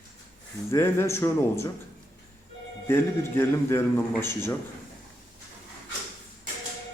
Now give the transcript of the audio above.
VL şöyle olacak. Belli bir gerilim değerinden başlayacak.